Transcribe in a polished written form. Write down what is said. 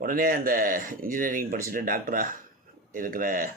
உடனே அந்த இன்ஜினியரிங் படிச்சுட்டு டாக்டராக இருக்கிற